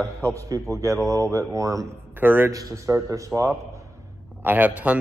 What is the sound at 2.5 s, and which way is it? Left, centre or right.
Speech, right.